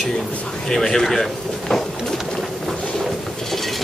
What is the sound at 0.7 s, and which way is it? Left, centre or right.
A man's voice, centre.